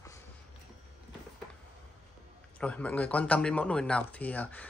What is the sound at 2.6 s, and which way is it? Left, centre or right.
Speech, centre.